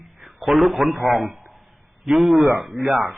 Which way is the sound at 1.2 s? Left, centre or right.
Right.